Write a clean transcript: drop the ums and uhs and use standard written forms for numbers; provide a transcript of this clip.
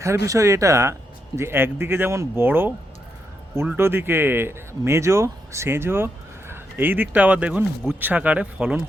দেখার বিষয় এটা যে একদিকে যেমন বড়, উল্টো দিকে মেজো সেজো, এই দিকটা আবার দেখুন গুচ্ছাকারে ফলন।